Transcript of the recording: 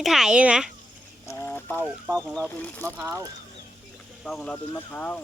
ถ่ายเลยนะ เป้าของเราเป็นมะพร้าว เป้าของเราเป็นมะพร้าว